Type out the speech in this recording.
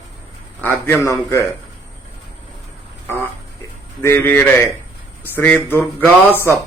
ആദ്യം നമുക്ക് ദേവിയുടെ ശ്രീ ദുർഗാ.